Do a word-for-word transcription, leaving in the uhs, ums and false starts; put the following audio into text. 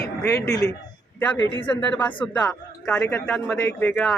भेट दिली, त्या भेटीसंदर्भात सुद्धा कार्यकर्त्यांमध्ये एक वेगळा.